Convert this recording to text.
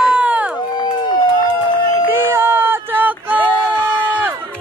Tio Choco!